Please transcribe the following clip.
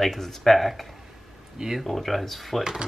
Leg because it's back. Yeah. But we'll draw his foot.